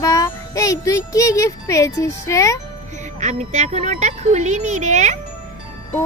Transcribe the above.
এই তুই কি গিফট পেয়েছিস রে? আমি তো এখন ওটা খুলিনি রে। ও।